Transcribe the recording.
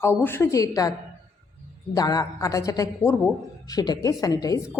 অবশ্যই যেটা দ্বারা কাটাছাঁটাই করব সেটাকে স্যানিটাইজ।